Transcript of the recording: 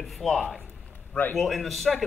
Fly. Right. Well, in the second